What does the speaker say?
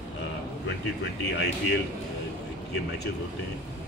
2020 IPL के matches होते हैं।